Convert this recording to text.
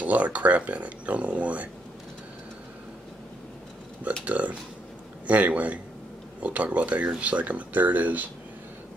A lot of crap in it. Don't know why. But anyway, we'll talk about that here in a second. But there it is.